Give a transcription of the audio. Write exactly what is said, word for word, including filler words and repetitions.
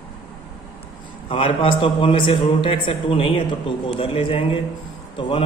हमारे पास तो अपॉन में सिर्फ रूट एक्स है, टू नहीं है, तो टू को उधर ले जाएंगे, तो वन।